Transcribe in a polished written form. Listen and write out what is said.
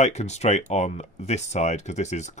Constraint on this side, because this is